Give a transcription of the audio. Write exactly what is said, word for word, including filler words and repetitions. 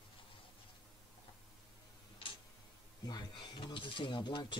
Right, one other thing I'd like to